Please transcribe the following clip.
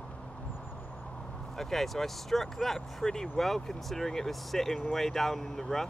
I struck that pretty well considering it was sitting way down in the rough.